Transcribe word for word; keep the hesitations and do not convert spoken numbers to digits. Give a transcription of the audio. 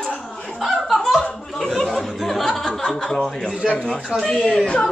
Oh, pardon. Déjà tout écrasé.